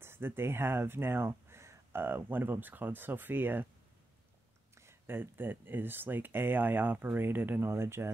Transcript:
that they have now. One of them's called Sophia, that is like AI operated and all that jazz.